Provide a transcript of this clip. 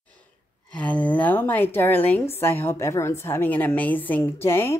Hello, my darlings. I hope everyone's having an amazing day.